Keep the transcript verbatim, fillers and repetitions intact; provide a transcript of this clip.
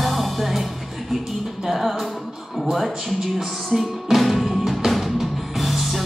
Don't think you even know what you just said. So.